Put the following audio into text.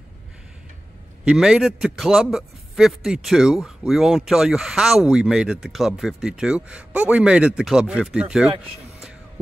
He made it to Club 52. We won't tell you how we made it to Club 52, but we made it to Club 52. Perfection.